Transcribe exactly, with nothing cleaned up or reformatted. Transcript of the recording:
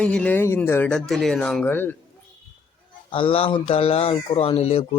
உண்மையிலே இந்த இடத்திலே நாங்கள் அல்லாஹு தாலா அல் குர்ஆனிலே.